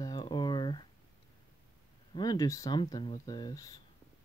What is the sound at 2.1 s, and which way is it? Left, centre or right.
Speech, centre.